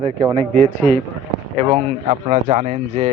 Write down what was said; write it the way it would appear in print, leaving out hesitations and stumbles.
আপনাদেরকে অনেক দিয়েছি এবং আপনারা জানেন যে।